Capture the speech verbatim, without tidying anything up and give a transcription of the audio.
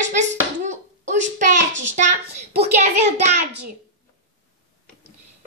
Os pets, tá? Porque é verdade.